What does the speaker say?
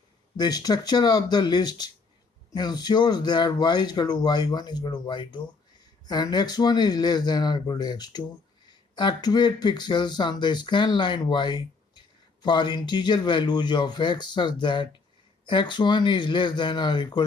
The structure of the list ensures that y is equal to y1 is equal to y2 and x1 is less than or equal to x2. Activate pixels on the scanline y for integer values of x such that x1 is less than or equal